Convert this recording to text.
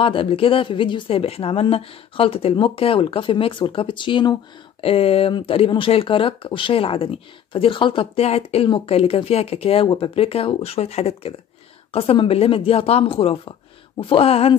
بعض قبل كده في فيديو سابق. إحنا عملنا خلطة الموكا وال coffee mix والكابتشينو تقريبا وشاي الكرك والشاي العدني. فدي الخلطة بتاعه الموكا اللي كان فيها كاكاو وبابريكا وشوية حاجات كده، قسما بالله مديها طعم خرافه. وفوقها هنزل.